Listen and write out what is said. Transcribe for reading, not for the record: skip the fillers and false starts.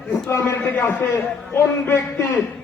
ইসলামের দিকে আসে, কোন ব্যক্তি।